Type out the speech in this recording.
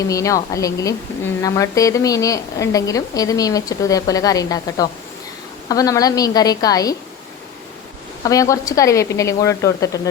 മീനോ അല്ലെങ്കിൽ നമ്മളടുത്ത് ഏത് മീൻ ഉണ്ടെങ്കിലും ഏത് മീൻ വെച്ചിട്ടും ഇതേപോലെ കറി ഉണ്ടാക്കാം കേട്ടോ. അപ്പോൾ നമ്മൾ മീൻ കറിയൊക്കെ ആയി. അപ്പോൾ ഞാൻ കുറച്ച് കറിവേപ്പിന്റെ ഇലയും കൂടെ ഇട്ട് കൊടുത്തിട്ടുണ്ട്.